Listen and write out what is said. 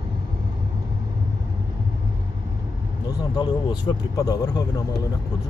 Ne znam da li ovo sve pripada Vrhovinama ili neko drugo.